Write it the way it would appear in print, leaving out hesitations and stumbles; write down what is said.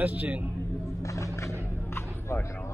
Question. Fucking.